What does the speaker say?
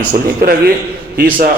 சொல்லி பிறகு ஈசா.